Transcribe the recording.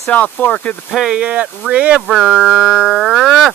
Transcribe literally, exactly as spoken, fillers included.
South Fork of the Payette River.